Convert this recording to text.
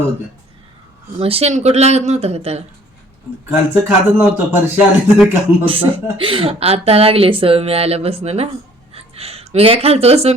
होत्या. मग शेणकूट लागत नव्हतं का त्याला? कालचं खातच नव्हतं, फरशी आली तरी खात नव्हतं. आता लागले सवय मिळाल्यापासून ना. मी काय खालचं बसून.